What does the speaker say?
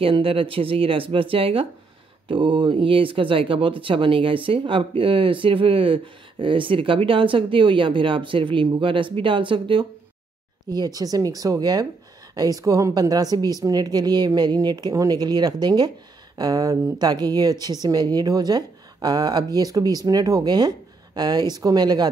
के अंदर अच्छे से ये रस बस जाएगा, तो ये इसका जायका बहुत अच्छा बनेगा। इससे आप सिर्फ सिरका भी डाल सकते हो या फिर आप सिर्फ नींबू का रस भी डाल सकते हो। ये अच्छे से मिक्स हो गया है। इसको हम 15 से 20 मिनट के लिए मैरिनेट होने के लिए रख देंगे ताकि ये अच्छे से मैरिनेट हो जाए। अब ये इसको 20 मिनट हो गए हैं। इसको मैं लगा।